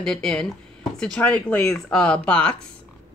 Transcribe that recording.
It in. It's a China Glaze box.